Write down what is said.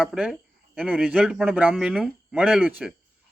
આપણે એનું રિઝલ્ટ પણ બ્રાહ્મીનું મળેલું છે.